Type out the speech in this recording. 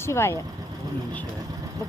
சிவாய. ஓம் நம சிவாய.